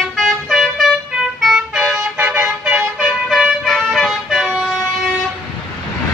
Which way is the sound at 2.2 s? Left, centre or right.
Right.